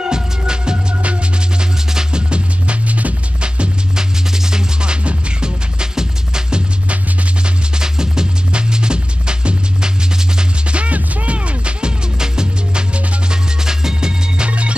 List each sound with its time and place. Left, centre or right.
0.0 s music: right
2.9 s music: right
3.3 s music: right
3.9 s music: right
7.8 s music: right
10.7 s music: right
12.2 s music: right
14.4 s music: right